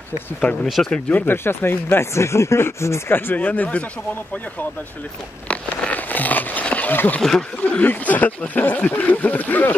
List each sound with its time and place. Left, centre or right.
0.4 s speech: left
1.1 s speech: left
5.5 s a sound: left
6.6 s wild animals: left
7.2 s speech: centre
7.8 s speech: left